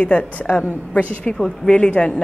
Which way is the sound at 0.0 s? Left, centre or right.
Left.